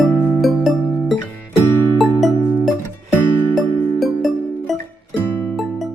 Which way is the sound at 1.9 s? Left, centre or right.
Centre.